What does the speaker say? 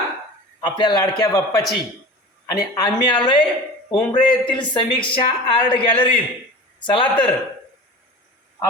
आपल्या लाडक्या बाप्पाची आणि आम्ही आलोय उमरे येथील समीक्षा आर्ट गॅलरीत. चला तर.